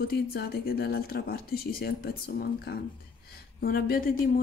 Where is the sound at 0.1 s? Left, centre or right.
Left.